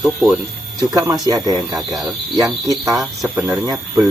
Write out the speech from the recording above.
Itu pun juga masih ada yang gagal yang kita sebenarnya belum.